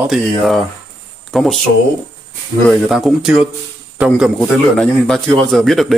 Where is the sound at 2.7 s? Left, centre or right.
Centre.